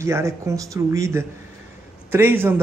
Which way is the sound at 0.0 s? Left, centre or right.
Centre.